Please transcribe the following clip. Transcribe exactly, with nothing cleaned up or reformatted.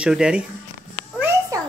Show Daddy?